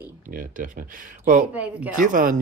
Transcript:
Yeah, definitely. Well, baby girl. Give our